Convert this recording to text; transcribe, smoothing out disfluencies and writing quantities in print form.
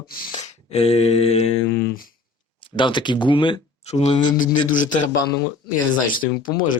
Дав такі гуми, щоб воно не дуже тарабанило. Я не знаю, що це йому поможе.